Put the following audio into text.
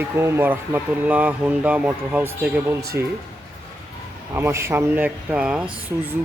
আলাইকুম রহমতুল্লাহ। Honda motor house থেকে বলছি। আমার সামনে একটা।